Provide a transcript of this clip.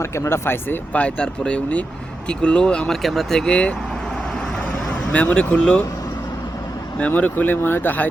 ক্যামেরাটা পাইছে, পাই তারপরে উনি কী করলো, আমার ক্যামেরা থেকে মেমোরি খুললো। মেমোরি খুলে মনে হয় তো হাই।